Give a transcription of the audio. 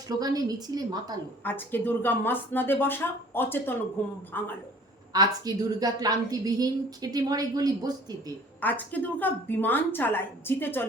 স্লোগানে মিছিলে মাতালো। আজকে দুর্গা মসনদে বসা অচেতন ঘুম ভাঙালো। আজকে দুর্গা ক্লান্তিবিহীন খেটে মরে গলি বস্তিতে। আজকে দুর্গা বিমান চালায় জিতে চলে।